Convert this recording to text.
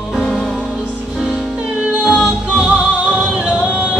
Loco,